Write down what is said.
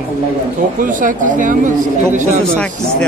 908 deyamiz. 908.